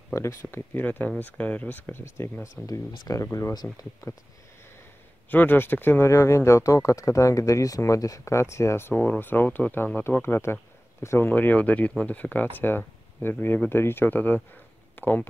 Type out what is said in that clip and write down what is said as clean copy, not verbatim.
Paliksiu kaip yra ten viską ir viskas, vis tiek mes ant dujų viską reguliuosim, taip kad. Žodžiu, aš tik tai norėjau vien dėl to, kad kadangi darysiu modifikaciją su oro srautu, ten matuoklę, tai tiksliau norėjau daryt modifikaciją ir jeigu daryčiau, tada kompą.